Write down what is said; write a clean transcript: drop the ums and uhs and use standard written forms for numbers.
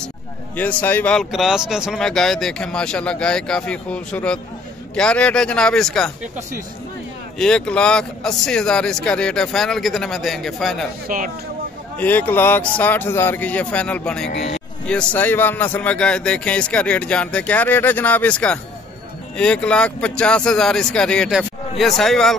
ये साहिवाल क्रॉस नस्ल में गाय देखें, माशाल्लाह गाय काफ़ी खूबसूरत। क्या रेट है जनाब इसका? 1,80,000 इसका रेट है। फाइनल कितने में देंगे? फाइनल 60। 1,60,000 की ये फाइनल बनेगी। ये साहिवाल नस्ल में गाय देखें, इसका रेट जानते हैं। क्या रेट है जनाब इसका? 1,50,000 इसका रेट है। ये साहिवाल।